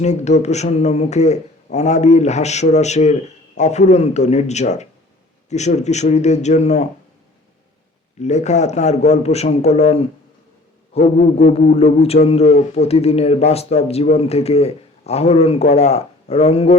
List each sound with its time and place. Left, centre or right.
0.0 s speech: left
8.2 s speech: left